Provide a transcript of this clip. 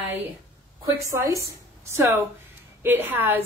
Quick slice. So it has